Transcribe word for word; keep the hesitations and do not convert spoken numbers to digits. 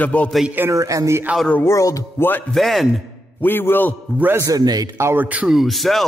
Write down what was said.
Of both the inner and the outer world, what then? We will resonate our true self.